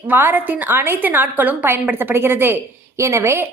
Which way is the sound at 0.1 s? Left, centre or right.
Right.